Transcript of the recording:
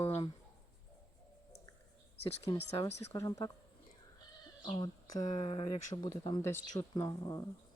В сільській місцевості, скажімо так. От, якщо буде там десь чутно.